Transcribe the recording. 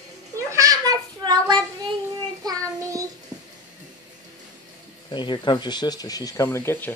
You have a throw up in your tummy. Hey, here comes your sister. She's coming to get you.